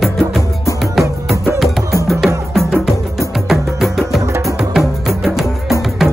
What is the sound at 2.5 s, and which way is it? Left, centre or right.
Music, centre.